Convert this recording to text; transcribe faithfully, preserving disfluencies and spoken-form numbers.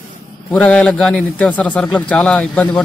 కూరగాయలకు కానీ నిత్యావసర సరుకులకు చాలా ఇబ్బంది.